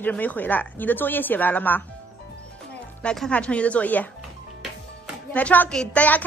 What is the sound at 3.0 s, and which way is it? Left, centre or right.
Speech, centre.